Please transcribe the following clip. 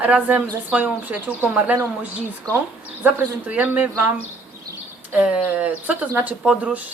Razem ze swoją przyjaciółką Marleną Moździńską zaprezentujemy Wam, co to znaczy podróż.